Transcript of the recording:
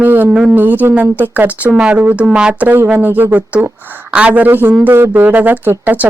ದುಡಿಮೆಯನ್ನು ನೀರಿನಂತೆ ಖರ್ಚು ಮಾಡುವುದು ಮಾತ್ರ ಇವನಿಗೆ ಗೊತ್ತು. ಆದರೆ ಹಿಂದೆ ಬೇಡದ ಕೆಟ್ಟ.